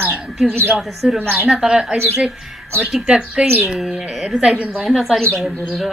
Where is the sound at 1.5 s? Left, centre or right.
Centre.